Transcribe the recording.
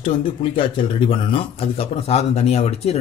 First வந்து புளிக்காய்ச்சல் ready பண்ணணும். அதுக்கப்புறம் சாதம் தனியாக வடித்து.